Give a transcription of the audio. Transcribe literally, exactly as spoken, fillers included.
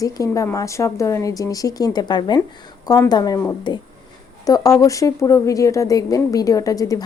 কিংবা মাছ, সব ধরনের জিনিসই কিনতে পারবেন কম দামের মধ্যে। তো অবশ্যই পুরো ভিডিওটা দেখবেন। ভিডিওটা যদি